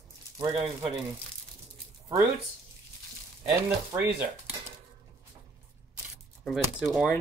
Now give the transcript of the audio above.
We're going to be putting fruits in the freezer. We're putting 2 oranges.